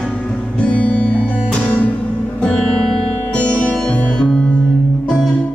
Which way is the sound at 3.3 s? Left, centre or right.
Left.